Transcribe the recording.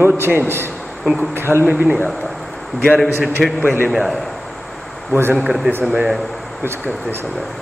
No change, उनको ख्याल में भी नहीं आता। 11वीं से ठेठ पहले में आए, भोजन करते समय, कुछ करते समय।